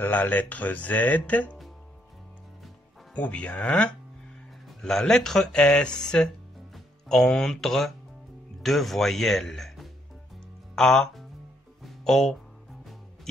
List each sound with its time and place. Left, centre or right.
0.0 s speech: left
3.2 s speech: centre
11.8 s music: centre